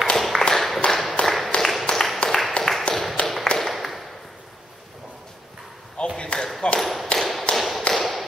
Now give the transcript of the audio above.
Auf geht's jetzt, komm.